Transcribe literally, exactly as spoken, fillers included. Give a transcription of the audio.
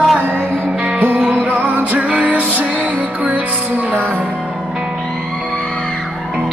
Hold on to your secrets tonight.